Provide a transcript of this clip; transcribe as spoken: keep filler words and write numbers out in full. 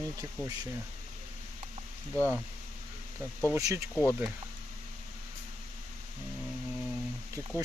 Текущие. Да. Так, получить коды. М, Текущие.